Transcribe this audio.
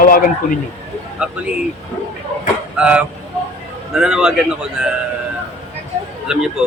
Tawagan po ninyo. Actually, nananawagan ako na alam niyo po,